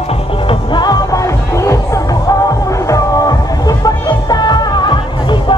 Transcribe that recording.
Ikaw nga malupit sa buong mundo. Iba kita, iba.